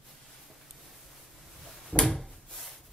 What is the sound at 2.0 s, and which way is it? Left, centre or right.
Drawer open or close, centre.